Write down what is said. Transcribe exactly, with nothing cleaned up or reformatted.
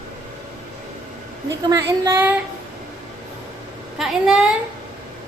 Hindi kumain na. Kain na.